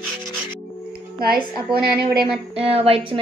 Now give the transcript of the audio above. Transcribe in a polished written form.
Guys, അപ്പോൾ ഞാനിവിടെ white.